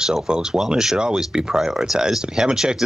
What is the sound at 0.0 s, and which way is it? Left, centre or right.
Speech, centre.